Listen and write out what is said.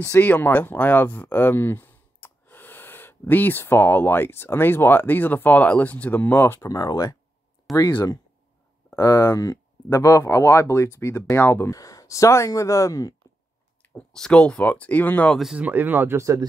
See on my, I have these four lights, and these are the four that I listen to the most primarily. Reason, they're both what I believe to be the album. Starting with Skullfucked, even though I just said this.